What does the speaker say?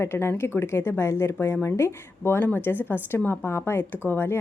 పెట్టడానికి గుడికైతే బయలుదేరిపోయామండి. బోనం వచ్చేసి ఫస్ట్ మా పాప ఎత్తుకోవాలి.